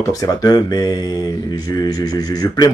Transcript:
Observateur, mais je plains.